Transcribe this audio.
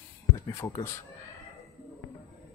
Let me focus.